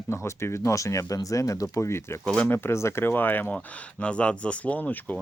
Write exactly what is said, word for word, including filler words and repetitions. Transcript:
Співвідношення бензину до повітря. Коли ми призакриваємо назад заслоночку,